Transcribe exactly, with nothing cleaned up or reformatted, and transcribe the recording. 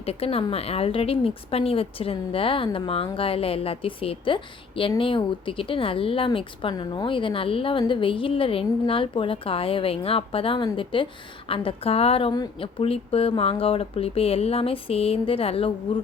நம்ம already mix பண்ணி வச்சுருந்த அந்த மாங்காயில் எல்லாத்தையும் சேர்த்து எண்ணெயை ஊற்றிக்கிட்டு நல்லா மிக்ஸ் பண்ணணும். இதை நல்லா வந்து வெயிலில் ரெண்டு நாள் போல் காய வைங்க. அப்போ தான் வந்துட்டு அந்த காரம், புளிப்பு, மாங்காவோட புளிப்பு எல்லாமே சேர்ந்து நல்லா ஊறு.